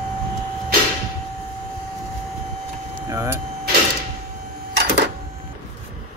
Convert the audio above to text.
Đấy.